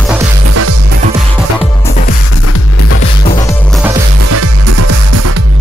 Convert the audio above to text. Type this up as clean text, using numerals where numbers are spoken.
(no speech)